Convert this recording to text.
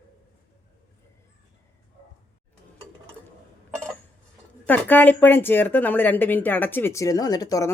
തക്കാളിപ്പഴം ചേർത്ത് നമ്മൾ 2 മിനിറ്റ് അടച്ച് വെച്ചിരുന്നു. എന്നിട്ട് തുറന്ന്.